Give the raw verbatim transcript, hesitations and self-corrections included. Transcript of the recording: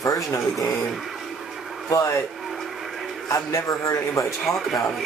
Version of the game, but I've never heard anybody talk about it.